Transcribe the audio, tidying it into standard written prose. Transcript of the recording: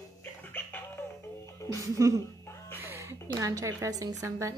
You want to try pressing some buttons?